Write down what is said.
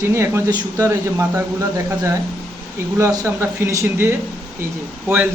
এখন যে সুতার এই যে মাথাগুলো দেখা যায়, এগুলো আসলে আমরা ফিনিশিং দিয়ে এই যে কয়েল।